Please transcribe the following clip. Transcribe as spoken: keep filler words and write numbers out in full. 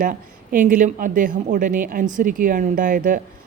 എങ്കിലും അദ്ദേഹം ഉടനെ അനുസരിക്കുകയാണുണ്ടായത്.